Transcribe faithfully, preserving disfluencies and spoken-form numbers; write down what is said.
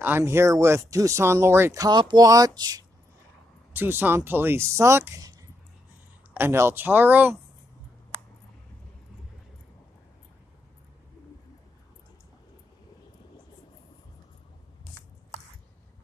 I'm here with Tucson Lori Cop Watch, Tucson Police Suck, and El Charro.